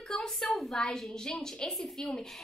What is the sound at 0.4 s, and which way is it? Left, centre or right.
Speech, centre.